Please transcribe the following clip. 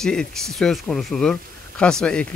Etkisi söz konusudur. Kas ve